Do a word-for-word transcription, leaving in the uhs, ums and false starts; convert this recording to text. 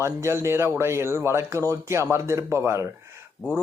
மஞ்சள் நிற உடையில் வடக்கு நோக்கி அமர்ந்திருப்பவர். குரு.